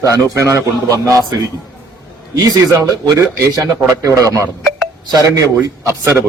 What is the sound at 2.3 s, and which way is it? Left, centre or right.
A man's voice, right.